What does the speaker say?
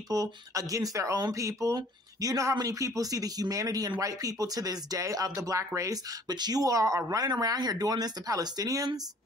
Against their own people? Do you know how many people see the humanity in white people to this day of the black race? But you all are running around here doing this to Palestinians?